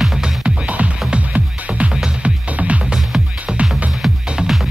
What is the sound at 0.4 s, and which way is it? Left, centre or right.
Music, right.